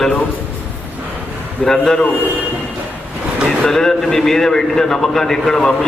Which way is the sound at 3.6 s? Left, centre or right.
Centre.